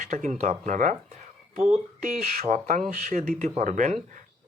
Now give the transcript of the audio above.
কিন্তু আপনারা প্রতি শতাংশে দিতে পারবেন।